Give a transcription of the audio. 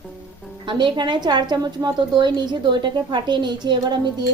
আমি এখানে 4 চামচ মতো দই নিয়েছি, দইটাকে ফাটিয়ে নিয়েছি। এবার আমি দিয়ে